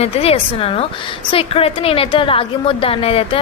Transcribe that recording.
అయితే చేస్తున్నాను. సో ఇక్కడైతే నేనైతే రాగి ముద్ద అనేది అయితే.